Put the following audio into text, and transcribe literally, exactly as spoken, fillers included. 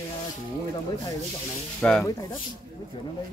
Chủ người ta mới thay cái chậu này. Vâng. Mới thay đất, mới chuyển lên đây.